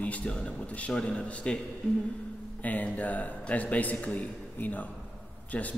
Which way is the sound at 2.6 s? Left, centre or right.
Left.